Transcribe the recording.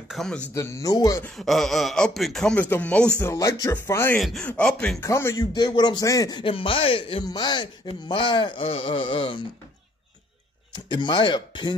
Comers, the newer up and comers, the most electrifying up and coming. You did what I'm saying. In my opinion.